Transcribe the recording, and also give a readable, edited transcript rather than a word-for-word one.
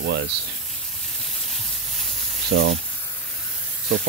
Was. So far.